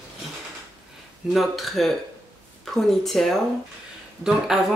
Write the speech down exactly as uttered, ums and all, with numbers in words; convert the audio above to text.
Notre ponytail. Donc avant